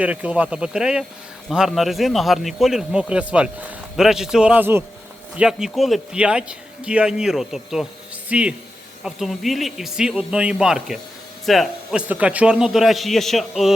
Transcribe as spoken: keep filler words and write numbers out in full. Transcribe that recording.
кіловата батарея, гарна резина, гарний колір, мокрий асфальт. До речі, цього разу, як ніколи, п'ять Kia Niro. Тобто всі автомобілі і всі одної марки. Це ось така чорна, до речі, є ще.